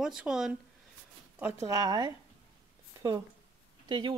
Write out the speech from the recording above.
Tråden og dreje på det hjul.